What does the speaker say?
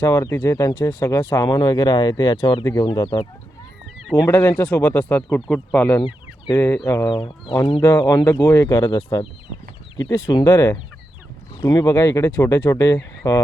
याच्यावरती जे त्यांचे सगळं सामान वगैरे आहे ते याच्यावरती घेऊन जातात. कोंबड्या त्यांच्यासोबत असतात. कुक्कुट पालन ते on the go हे करत असतात. किती सुंदर आहे. तुम्ही बघा, इकडे छोटे छोटे.